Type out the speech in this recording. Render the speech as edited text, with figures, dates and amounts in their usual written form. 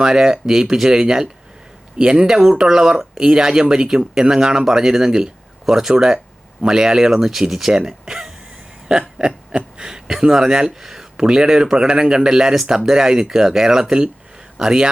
മാരെ ജയിപ്പിച്ചു കഴിഞ്ഞാൽ എന്റെ കൂട്ടുള്ളവർ ഈ രാജ്യം ഭരിക്കും എന്നെങ്ങാണം പറഞ്ഞിരുന്നെങ്കിൽ കുറച്ചുകൂടെ മലയാളികളൊന്ന് ചിരിച്ചേനെ. എന്ന് പറഞ്ഞാൽ പുള്ളിയുടെ ഒരു പ്രകടനം കണ്ട് എല്ലാവരും സ്തബ്ധരായി നിൽക്കുക. കേരളത്തിൽ.